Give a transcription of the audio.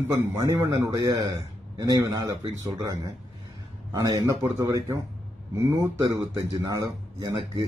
நண்பன் மணிவண்ணனுடைய நினைவு நாள் அப்படின்னு சொல்றாங்க. ஆனா என்னை பொறுத்த வரைக்கும் 365 நாளும் எனக்கு